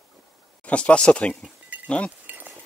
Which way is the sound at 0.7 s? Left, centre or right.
Centre.